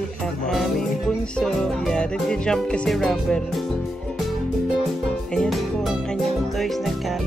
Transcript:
Ang aming bunso. Yeah, nagja-jump kasi rubber. Ayan po ang kanyang toys na.